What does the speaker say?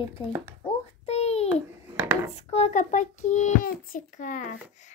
Ух ты! Тут сколько пакетиков!